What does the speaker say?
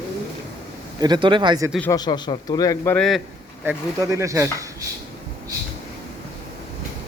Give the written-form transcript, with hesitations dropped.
এটা তোরে পাইছে, তুই সর সর সর, তোরে একবারে এক গুতা দিলে শেষ।